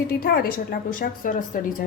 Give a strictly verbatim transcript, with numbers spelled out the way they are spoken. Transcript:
City થવા દેશું એટલે આપણું શાક સરસ ચડી જાય.